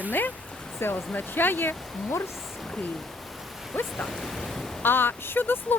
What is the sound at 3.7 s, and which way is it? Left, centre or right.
Rain, left.